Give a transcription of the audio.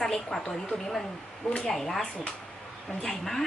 จะเล็กกว่าตัวนี้ตัวนี้มันรุ่นใหญ่ล่าสุด มันใหญ่มาก